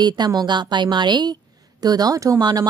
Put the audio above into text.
တတ်မွန်ကပိုင်ပါတယ်။သို့သော်ထိုမောင်နှမ